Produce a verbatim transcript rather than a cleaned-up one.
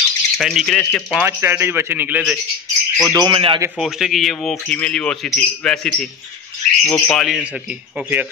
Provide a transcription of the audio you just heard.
भाई निकले इसके पांच रेड बच्चे निकले थे, वो दो महीने आगे फोस्टर की, ये वो फीमेल ही वो थी वैसी थी, वो पाल ही नहीं सकी, वो फिर।